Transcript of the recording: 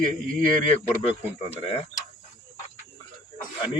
ಈ ಏರಿಯಾಕ್ಕೆ ಬರಬೇಕು ಅಂತಂದ್ರೆ.